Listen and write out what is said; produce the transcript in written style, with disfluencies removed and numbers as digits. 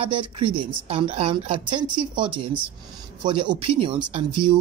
Added credence and an attentive audience for their opinions and views.